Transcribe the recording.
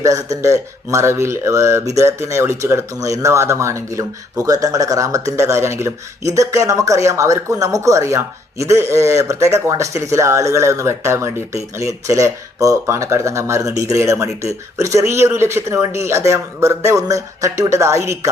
വിദ്യാഭ്യാസത്തിന്റെ മറവിൽ വിദേഹത്തിനെ ഒളിച്ചു കടത്തുന്നു എന്ന വാദമാണെങ്കിലും പൂക്കോയത്തങ്ങളുടെ കറാമത്തിന്റെ കാര്യമാണെങ്കിലും ഇതൊക്കെ നമുക്കറിയാം, അവർക്കും നമുക്കും അറിയാം. ഇത് പ്രത്യേക കോണ്ടസ്റ്റിൽ ചില ആളുകളെ ഒന്ന് വെട്ടാൻ വേണ്ടിയിട്ട്, അല്ലെങ്കിൽ ചില ഇപ്പോൾ പാണക്കാട് തങ്ങന്മാരൊന്ന് ഡീഗ്രേഡ് ചെയ്യാൻ വേണ്ടിയിട്ട് ഒരു ചെറിയൊരു ലക്ഷ്യത്തിന് വേണ്ടി അദ്ദേഹം വെറുതെ ഒന്ന് തട്ടിവിട്ടതായിരിക്കാം.